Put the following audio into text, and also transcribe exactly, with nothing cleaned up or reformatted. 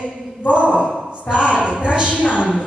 Voi state trascinando.